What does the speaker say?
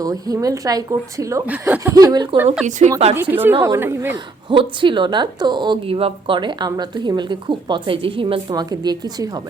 তো হিমেল ট্রাই করছিল, হিমেল কোনো কিছুই পারছিল না, ওর হচ্ছিল না, তো ও গিভ আপ করে। আমরা তো হিমেলকে খুব পচাই যে হিমেল তোমাকে দিয়ে কিছুই হবে।